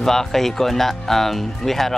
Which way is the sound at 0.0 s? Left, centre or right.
Centre.